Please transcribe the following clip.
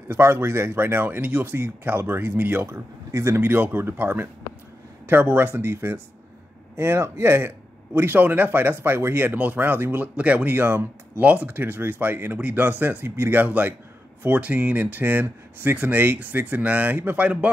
As far as where he's at, he's right now in the UFC caliber, he's mediocre. He's in the mediocre department. Terrible wrestling defense. And yeah, what he showed in that fight, that's the fight where he had the most rounds. And look at when he lost the Contender Series fight and what he done since. He beat a guy who's like 14-10, 6-8, 6-9. He's been fighting.